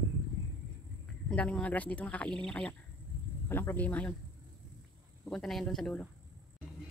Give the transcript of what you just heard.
Ang daming mga grass dito na kakainin niya kaya walang problema yun. Pupunta na yan doon sa dulo.